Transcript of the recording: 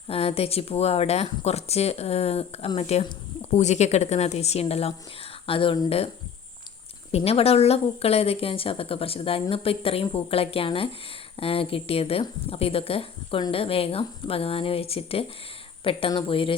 തെച്ചിപ്പൂവ് അവിടെ കുറച്ച് മറ്റേ പൂജയ്ക്കൊക്കെ എടുക്കുന്ന തെച്ചി ഉണ്ടല്ലോ, അതുണ്ട്. പിന്നെ ഇവിടെ ഉള്ള പൂക്കൾ ഏതൊക്കെയാണെന്ന് വെച്ചാൽ അതൊക്കെ പറിച്ചെടുത്താൽ ഇന്നിപ്പോൾ ഇത്രയും പൂക്കളൊക്കെയാണ് കിട്ടിയത്. അപ്പോൾ ഇതൊക്കെ കൊണ്ട് വേഗം ഭഗവാനെ വെച്ചിട്ട് പെട്ടെന്ന് പോയി.